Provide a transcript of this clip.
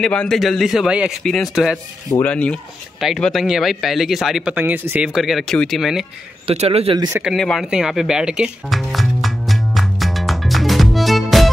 बांधते जल्दी से भाई, एक्सपीरियंस तो है, बोला नहीं हूँ। टाइट पतंग है भाई, पहले की सारी पतंगें सेव करके रखी हुई थी मैंने। तो चलो जल्दी से करने बांधते हैं यहाँ पे बैठ के।